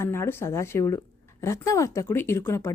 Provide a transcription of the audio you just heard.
అన్నాడు సదాశివుడు. రత్నవర్తకుడు ఇరుకున.